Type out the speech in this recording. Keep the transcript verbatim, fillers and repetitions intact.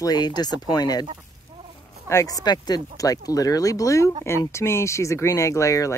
Disappointed. I expected like literally blue, and to me she's a green egg layer, like.